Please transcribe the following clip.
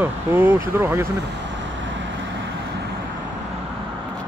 푹 쉬도록 하겠습니다.